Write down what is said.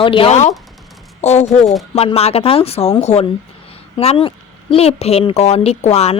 เดี๋ยว โอ้โห มันมากันทั้งสองคน งั้นรีบเพ่นก่อนดีกว่านะ